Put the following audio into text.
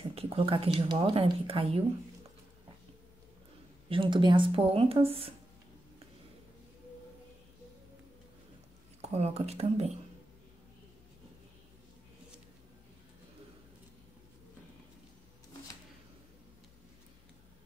Aqui, colocar aqui de volta, né, porque caiu. Junto bem as pontas. Coloco aqui também.